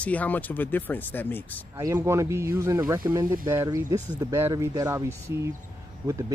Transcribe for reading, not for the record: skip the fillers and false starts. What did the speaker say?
See how much of a difference that makes. I am going to be using the recommended battery. This is the battery that I received with the